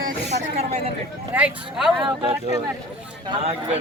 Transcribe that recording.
పరిష్కారం అయిందని. రైట్.